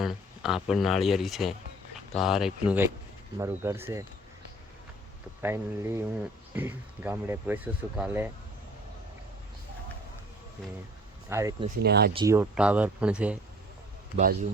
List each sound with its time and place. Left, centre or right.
0.0 s speech: centre
5.4 s speech: centre
11.3 s speech: centre
11.8 s speech: right
12.1 s speech: centre